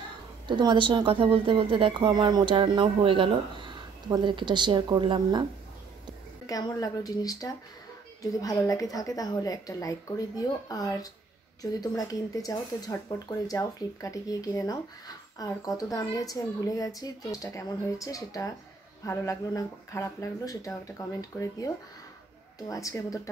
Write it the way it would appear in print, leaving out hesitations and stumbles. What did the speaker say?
তো তোমাদের সঙ্গে কথা বলতে বলতে দেখো আমার মোচা রান্নাও হয়ে গেল, তোমাদেরকে এটা শেয়ার করলাম না। কেমন লাগলো জিনিসটা? যদি ভালো লাগে থাকে তাহলে একটা লাইক করে দিও। আর যদি তোমরা কিনতে চাও তো ঝটপট করে যাও ফ্লিপকার্টে গিয়ে কিনে নাও। আর কত দাম নিয়েছে আমি ভুলে গেছি, তো এটা কেমন হয়েছে সেটা ভালো লাগলো না খারাপ লাগলো সেটাও একটা কমেন্ট করে দিও। তো আজকের মতো।